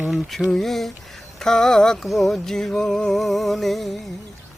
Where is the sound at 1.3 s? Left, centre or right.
Centre.